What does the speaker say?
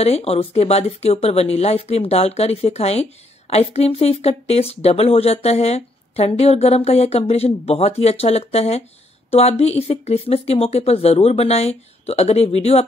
करें और उसके बाद इसके ऊपर vanilla ice cream डालकर इसे खाएं। आइसक्रीम से इसका टेस्ट डबल हो जाता है। ठंडे और गर्म का यह कॉम्बिनेशन बहुत ही अच्छा लगता है। तो आप भी इसे क्रिसमस के मौके पर ज़रूर बनाएं। तो अगर ये वीडियो।